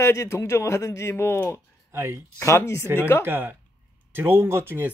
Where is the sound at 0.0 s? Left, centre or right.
Left.